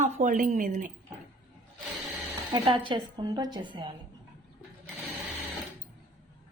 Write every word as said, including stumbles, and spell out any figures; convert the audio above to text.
ఆ ఫోల్డింగ్ మీదనే అటాచ్ చేసుకుంటూ వచ్చేసేయాలి.